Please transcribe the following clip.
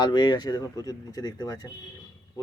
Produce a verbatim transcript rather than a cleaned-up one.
বেরিয়ে গেছে দেখুন, প্রচুর নিচে দেখতে পাচ্ছেন।